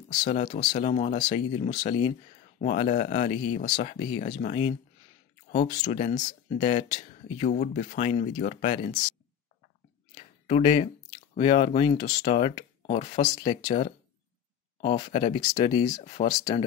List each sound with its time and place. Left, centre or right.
0.1 s speech: left
1.7 s speech: left
2.6 s speech: left
10.1 s a sound: left
11.3 s speech: centre